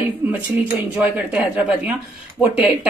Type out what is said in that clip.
मछली जो इंजॉय करते हैं हैदराबादियाँ, वो।